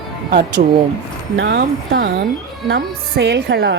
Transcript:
ஆற்றுவோம். நாம் தான் நம் செயல்களால்.